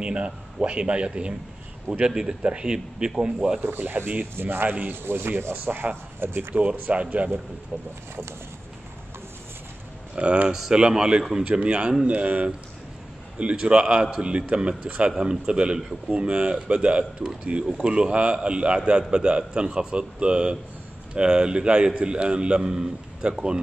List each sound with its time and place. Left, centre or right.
0.0 s a man's voice: right
3.8 s speech: right
4.4 s speech: right
4.6 s speech: right
5.0 s speech: right
6.5 s speech: right
10.1 s a man's voice: right